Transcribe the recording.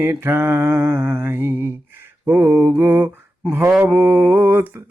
ঠাঁই। ও গো ভব।